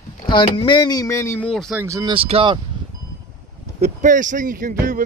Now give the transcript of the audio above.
And many, many more things in this car. The best thing you can do with